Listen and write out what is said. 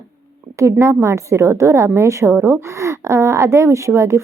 Kidnap ಮಾಡಿಸಿರೋದು Ramesh ಅವರು. ಅದೇ ವಿಷಯವಾಗಿ.